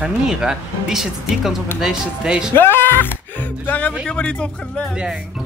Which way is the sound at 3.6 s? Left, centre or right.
Centre.